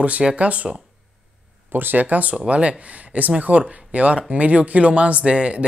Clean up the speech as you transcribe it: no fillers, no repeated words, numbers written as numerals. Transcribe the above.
Por si acaso, ¿vale? Es mejor llevar medio kilo más de